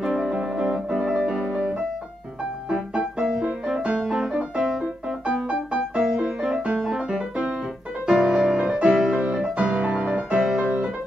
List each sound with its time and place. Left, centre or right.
0.0 s music: centre
4.4 s piano: centre
6.8 s music: centre
9.1 s music: right